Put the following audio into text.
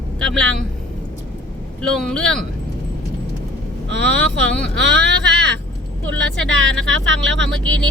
กำลัง ลงเรื่อง อ๋อของอ๋อค่ะ คุณรัชดานะคะ ฟังแล้วค่ะเมื่อกี้นี้